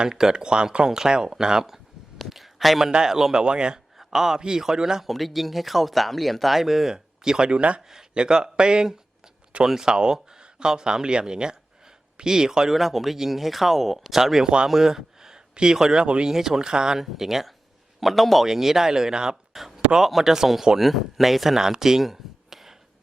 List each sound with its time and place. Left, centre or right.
0.0 s a man's voice: centre
3.4 s speech: right
3.9 s a man's voice: centre
5.0 s speech: centre
12.7 s a man's voice: centre
16.0 s speech: right
16.3 s a man's voice: centre
17.0 s a man's voice: centre
19.5 s a sound: centre
20.0 s a man's voice: centre